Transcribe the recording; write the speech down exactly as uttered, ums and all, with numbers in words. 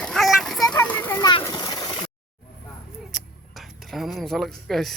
ভাল লাগছে ঠাণ্ডা ঠাণ্ডা। মজা লাগছে গাইছ।